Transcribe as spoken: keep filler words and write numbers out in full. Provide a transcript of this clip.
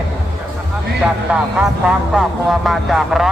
จันดาคาดพร้อมครอบครัวมาจากร้อย